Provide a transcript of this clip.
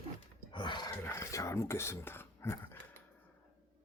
잘 먹겠습니다.